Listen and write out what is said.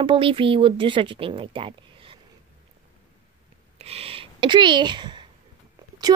Believe he would do such a thing like that. And 3, 2.